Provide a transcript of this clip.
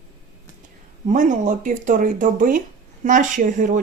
Минуло 1,5 доби, наші огірочки.